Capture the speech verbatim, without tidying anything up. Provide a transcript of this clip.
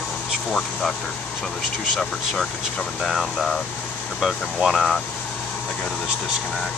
It's four conductor, so there's two separate circuits coming down. Uh, they're both in one out. They go to this disconnect.